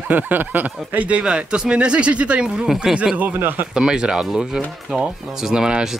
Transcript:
Hej Dave, to jsi mi neřekl, že ti tady budu uklízet hovna. Tam mají žrádlo, že jo? No. Což znamená, že